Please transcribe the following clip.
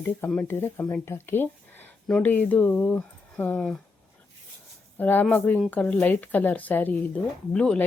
Comment ಇದ್ದರೆ comment ಹಾಕಿ. ನೋಡಿ, ಇದು Rama green colour, light colour sari ಇದು, ಬ್ಲೂ.